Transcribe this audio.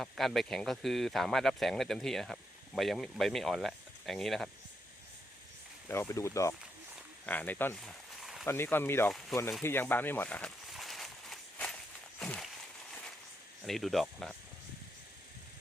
ก้านใบแข็งก็คือสามารถรับแสงได้เต็มที่นะครับ ใบยังใบไม่อ่อนแล้วอย่างนี้นะครับ เดี๋ยวเราไปดูดอก ในต้น ต้นนี้ก็มีดอกส่วนหนึ่งที่ยังบานไม่หมดนะครับ อันนี้ดูดอกนะครับ